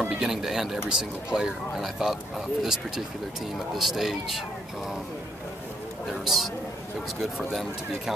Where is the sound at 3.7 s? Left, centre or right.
Centre.